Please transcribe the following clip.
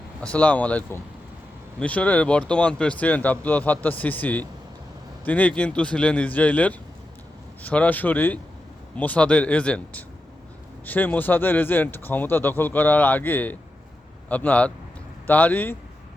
আসসালামু আলাইকুম। মিশরের বর্তমান প্রেসিডেন্ট আব্দুল ফাত্তাহ সিসি, তিনি কিন্তু ছিলেন ইসরায়েলের সরাসরি মোসাদের এজেন্ট। সেই মোসাদের এজেন্ট ক্ষমতা দখল করার আগে আপনার তারই